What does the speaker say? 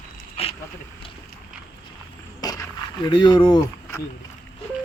Yediyur.